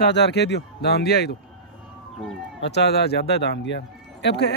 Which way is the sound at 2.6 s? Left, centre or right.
Left.